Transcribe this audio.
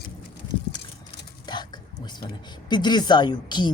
Так, ось вони. Підрізаю кінь.